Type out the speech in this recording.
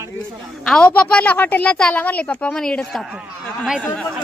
अहो, पप्पाला हॉटेलला चाला म्हणले, पप्पा म्हणे इडच कापू माहिती.